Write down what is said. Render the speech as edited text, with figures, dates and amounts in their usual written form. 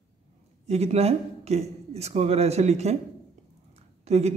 ये कितना है के। इसको अगर ऐसे लिखें तो ये कितना।